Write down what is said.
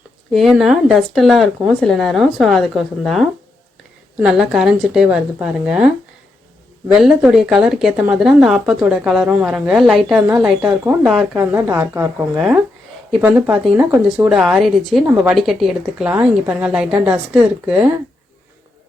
ஏன்னா டஸ்டெல்லாம் இருக்கும் சில நேரம். ஸோ அதுக்கோசம் தான். நல்லா கரைஞ்சிட்டே வருது பாருங்கள். வெல்லத்துடைய கலருக்கு ஏற்ற மாதிரி அந்த ஆப்பத்தோட கலரும் வருங்க. லைட்டாக இருந்தால் லைட்டாக இருக்கும், டார்க்காக இருந்தால் டார்க்காக இருக்குங்க. இப்போ வந்து பார்த்திங்கன்னா கொஞ்சம் சூடு ஆறிடுச்சு. நம்ம வடிகட்டி எடுத்துக்கலாம். இங்கே பாருங்கள், லைட்டாக டஸ்ட்டு இருக்குது.